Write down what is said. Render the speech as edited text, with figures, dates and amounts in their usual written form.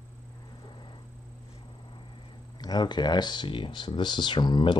Okay, I see. So this is from middle.